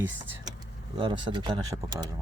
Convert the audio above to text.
Місць. Зараз все детальніше покажемо.